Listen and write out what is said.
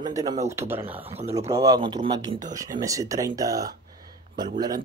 Realmente no me gustó para nada. Cuando lo probaba contra un Macintosh MC30 valvular.